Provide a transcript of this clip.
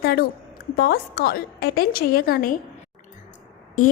Boss call attend చేయగానే.